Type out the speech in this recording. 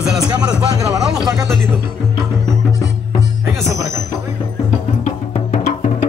De las cámaras puedan grabar. Vamos para acá tantito. Vénganse para acá.